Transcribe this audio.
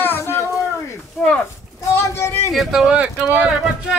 No worries. What? Go on, get in. Get to work, come on. Watch out.